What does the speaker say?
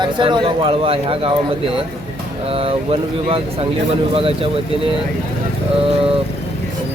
तालुका वाळवा ह्या गावामध्ये वन विभाग, सांगली वन विभागाच्या वतीने.